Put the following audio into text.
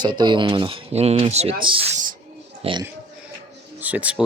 So ito yung ano, yung switch. Ayan. Switch po.